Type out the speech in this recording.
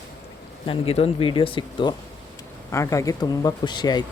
ನನಗಿದೊಂದು video ಸಿಕ್ತು, ಹಾಗಾಗಿ ತುಂಬ ಖುಷಿ ಆಯಿತು.